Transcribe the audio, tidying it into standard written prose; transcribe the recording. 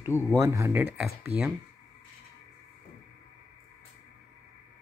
To 100 FPM.